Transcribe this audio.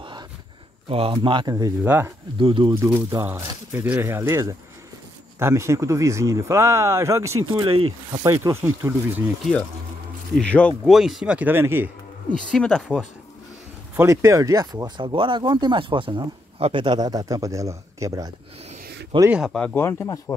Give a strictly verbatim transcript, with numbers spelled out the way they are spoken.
Ó, a máquina veio de lá, do, do, do da Pedreira Realeza, tava mexendo com o do vizinho. Ele falou, ah, joga esse entulho aí. Rapaz, ele trouxe um entulho do vizinho aqui, ó. E jogou em cima aqui, tá vendo aqui? Em cima da fossa. Falei, perdi a fossa. Agora, agora não tem mais fossa, não. Olha o pedaço da, da tampa dela, ó, quebrada. Falei, rapaz, agora não tem mais fossa.